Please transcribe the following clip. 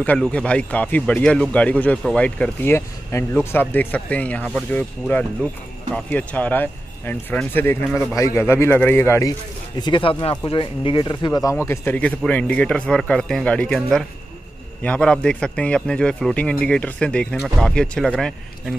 का लुक है भाई, काफ़ी बढ़िया लुक गाड़ी को जो है प्रोवाइड करती है। एंड लुक्स आप देख सकते हैं यहाँ पर जो है पूरा लुक काफ़ी अच्छा आ रहा है। एंड फ्रंट से देखने में तो भाई गजब ही लग रही है गाड़ी। इसी के साथ मैं आपको जो है इंडिकेटर्स भी बताऊंगा किस तरीके से पूरे इंडिकेटर्स वर्क करते हैं गाड़ी के अंदर। यहाँ पर आप देख सकते हैं ये अपने जो है फ्लोटिंग इंडिकेटर्स हैं, देखने में काफ़ी अच्छे लग रहे हैं। एंड